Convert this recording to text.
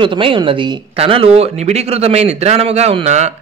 ఉన్నది. తనలో నిబిడీకృతమై నిద్రాణముగా ఉన్న.